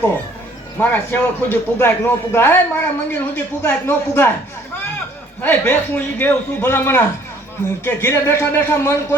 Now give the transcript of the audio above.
મારા સેવક સુધી પુગાય કે ન પુગાય, મારા મંદિર સુધી પુગાય કે ન પુગાય. હે ભેખ, હું ઈ દેવ છું ભલામણા કે ઘીરે બેઠા બેઠા મન.